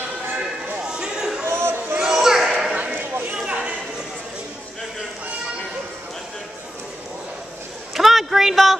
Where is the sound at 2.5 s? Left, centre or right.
Centre.